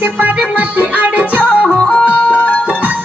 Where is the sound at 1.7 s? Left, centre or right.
Centre.